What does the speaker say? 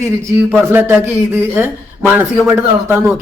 തിരിച്ച് personal attack ചെയ്ത് മാനസികമായിട്ട് തളർത്താൻ നോക്കി.